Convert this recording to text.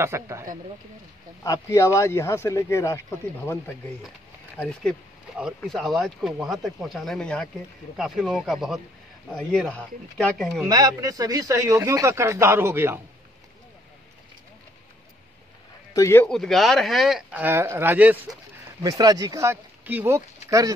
सकता है। आपकी आवाज़ यहाँ से लेके राष्ट्रपति भवन तक गई है और इस आवाज़ को वहाँ तक पहुँचाने में यहाँ के काफ़ी लोगों का बहुत ये रहा। क्या कहेंगे? मैं अपने सभी सहयोगियों का कर्जदार हो गया हूँ। तो ये उद्गार है राजेश मिश्रा जी का कि वो कर्ज।